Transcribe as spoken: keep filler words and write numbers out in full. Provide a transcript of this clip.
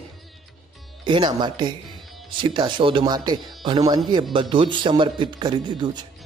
એના માટે, સીતા શોધ માટે હનુમાનજીએ બધું જ સમર્પિત કરી દીધું છે.